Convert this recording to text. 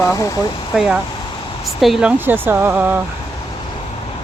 Kaya stay lang siya sa.